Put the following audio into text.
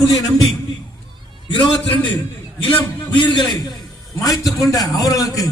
நம்பி 22 இளம் உயிர்களை மாய்த்துக் கொண்ட அவர்களுக்கு.